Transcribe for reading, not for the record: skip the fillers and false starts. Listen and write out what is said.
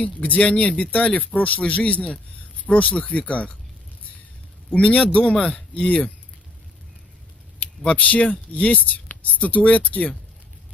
Где они обитали в прошлой жизни, в прошлых веках. У меня дома и вообще есть статуэтки.